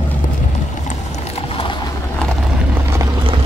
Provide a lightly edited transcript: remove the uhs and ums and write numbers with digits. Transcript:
(no speech)